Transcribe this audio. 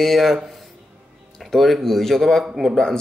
Tôi gửi cho các bác một đoạn.